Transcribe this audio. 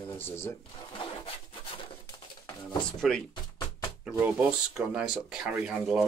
There's the zip. And that's pretty robust, got a nice little carry handle on